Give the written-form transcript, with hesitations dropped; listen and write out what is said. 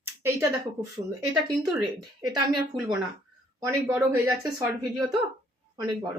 এইটা দেখো খুব সুন্দর, এটা কিন্তু রেড, এটা আমি আর খুলবো না, অনেক বড় হয়ে যাচ্ছে শর্ট ভিডিও তো অনেক বড়।